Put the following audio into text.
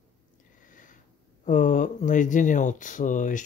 На единия от